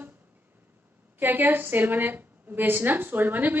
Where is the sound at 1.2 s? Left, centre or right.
Right.